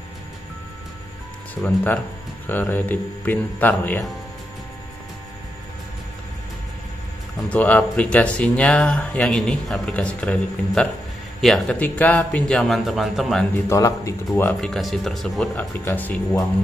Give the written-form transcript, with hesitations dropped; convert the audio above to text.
Sebentar, Kredit Pintar ya. Untuk aplikasinya yang ini, aplikasi Kredit Pintar. Ya, ketika pinjaman teman-teman ditolak di kedua aplikasi tersebut, aplikasi Uang.